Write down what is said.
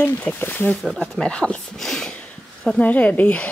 Regntäcke som är uppfodrat med hals. För att när jag red i